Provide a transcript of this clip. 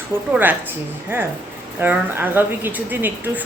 ছোট রাখছি, হ্যাঁ, কারণ আগামী কিছুদিন একটু।